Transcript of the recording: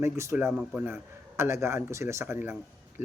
May gusto lamang po na alagaan ko sila sa kanilang.